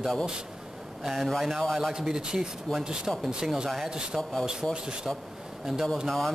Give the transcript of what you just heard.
Doubles. And right now I like to be the chief when to stop. In singles I had to stop, I was forced to stop. And doubles now I'm